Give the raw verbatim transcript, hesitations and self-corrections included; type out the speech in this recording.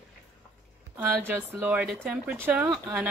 I'll just lower the temperature and